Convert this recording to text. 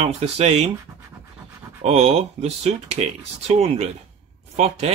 The same. Or the suitcase, 240.